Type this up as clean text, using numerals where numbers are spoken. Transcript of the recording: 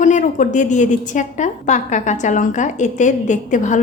এর উপর দিয়ে দিয়ে দিচ্ছি একটা পাকা কাঁচা লঙ্কা, এতে দেখতে ভালো।